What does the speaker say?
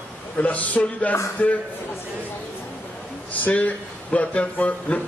Que la solidarité, c'est doit être le.